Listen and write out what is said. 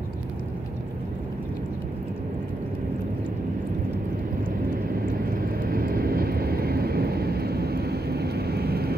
(no speech)